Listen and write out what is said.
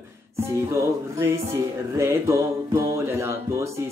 Si, do, re, si, re, do, do, la, la, do, si.